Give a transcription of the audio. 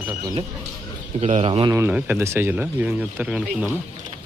మాట్లాడుకోండి. ఇక్కడ రామాను ఉన్నవి పెద్ద సైజులో, ఏం చెప్తారు కనుక్కుందాము.